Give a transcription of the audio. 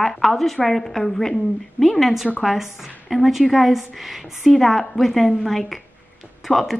I'll just write up a written maintenance request and let you guys see that within like 12 to